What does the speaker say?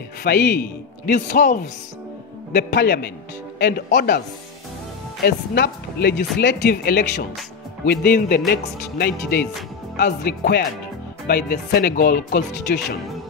Faye dissolves the parliament and orders a snap legislative elections within the next 90 days as required by the Senegal constitution.